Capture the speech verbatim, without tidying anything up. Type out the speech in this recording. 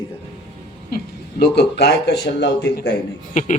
लोक काय कशाला लावतील काय नाही.